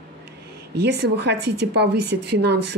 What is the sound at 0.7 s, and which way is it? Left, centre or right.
A woman's voice, right.